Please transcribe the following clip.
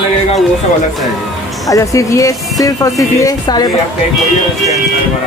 लगेगा वो सब अलग से है। अच्छा, सिर्फ ये, सिर्फ और सिर्फ ये साढ़े आपका एक।